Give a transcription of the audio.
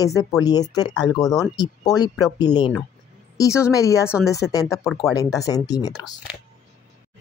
Es de poliéster, algodón y polipropileno y sus medidas son de 70 por 40 centímetros.